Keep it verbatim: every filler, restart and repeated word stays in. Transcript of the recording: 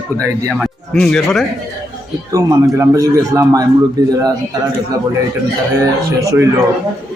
কোথায় দিয়া মানে। হুম, এরপরে? তো মানে গ্রামবাসী গেছিলাম, মাই মুরব্বী যারা আছে তারা গেছিলাম, বলে এটা বিচারে শেষ হইল।